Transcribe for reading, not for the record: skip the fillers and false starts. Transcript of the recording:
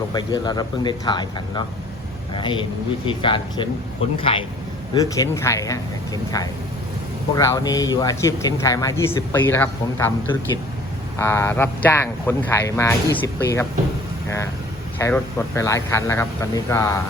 ลงไปเยอะแล้วเราเพิ่งได้ถ่ายกันเนาะ ให้เห็นวิธีการเข็นขนไข่หรือเข็นไข่ฮะเข็นไข่ พวกเรานี่อยู่อาชีพเข็นไข่มา 20 ปีแล้วครับ ผมทำธุรกิจ รับจ้างขนไข่มา 20 ปีครับ ใช้รถกดไปหลายคันแล้วครับ ตอนนี้ก็